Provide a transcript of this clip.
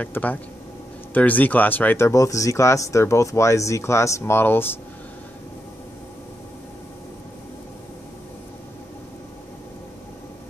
Check the back. They're Z-Class, right? They're both Z-Class. They're both YZ-Class models.